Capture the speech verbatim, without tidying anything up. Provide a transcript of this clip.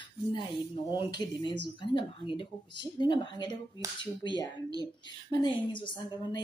Munaye nonkedde nenzuuka nengamba kangendeko kuki, nengamba kangendeko ku YouTube yange. Banaye nyinza osanga banaye.